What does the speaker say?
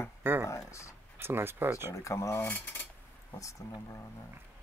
Yeah. Nice. It's a nice patch. Started coming on. What's the number on that?